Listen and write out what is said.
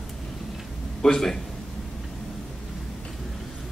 Pois bem.